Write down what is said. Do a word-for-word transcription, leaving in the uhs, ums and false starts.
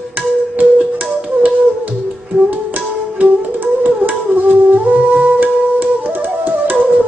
(no speech)